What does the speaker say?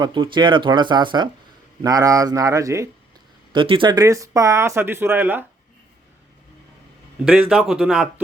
तो चेहरा थोडासा असा नाराज नाराज आहे. तर तिचा ड्रेस पहा असा दिसू राहिला. ड्रेस दाखवतो ना आत.